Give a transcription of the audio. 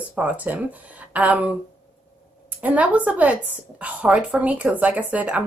Postpartum. And that was a bit hard for me because, like I said, I'm